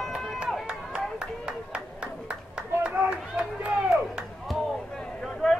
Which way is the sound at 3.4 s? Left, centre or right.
Centre.